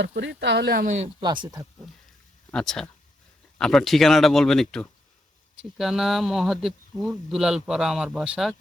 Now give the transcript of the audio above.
করি তাহলে আমি প্লাসে থাকবো। আচ্ছা, আপনার ঠিকানাটা বলবেন একটু। ঠিকানা মহাদেবপুর, দুলালপাড়া আমার বাসা।